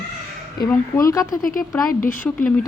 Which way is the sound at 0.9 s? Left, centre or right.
Left.